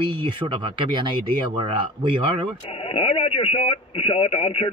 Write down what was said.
We sort of give you an idea where we are. All right, Roger, saw it, answered.